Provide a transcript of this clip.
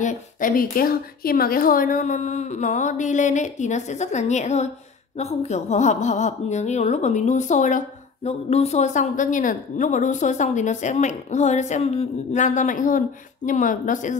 Tại vì cái khi mà cái hơi nó đi lên ấy thì nó sẽ rất là nhẹ thôi, nó không kiểu hập hập hập hập như lúc mà mình đun sôi đâu. Nó đun sôi xong, tất nhiên là lúc mà đun sôi xong thì nó sẽ mạnh, hơi nó sẽ lan ra mạnh hơn, nhưng mà nó sẽ.